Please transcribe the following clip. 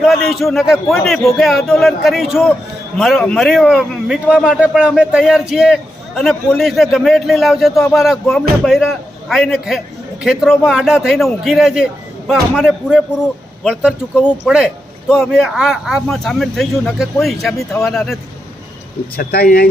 દઈશું, નકર કોઈ બી ભોગે આંદોલન કરીશું. મરી મીટવા માટે પણ અમે તૈયાર છીએ અને પોલીસને ગમે એટલી લાવશે તો અમારા ગામને બહેરા આવીને ખેતરોમાં આડા થઈને ઊંઘી રહે છે, પણ અમારે પૂરેપૂરું વળતર ચૂકવવું પડે તો અમે આમાં સામેલ થઈશું, નકર કોઈ હિસાબી થવાના નથી. છતાંય.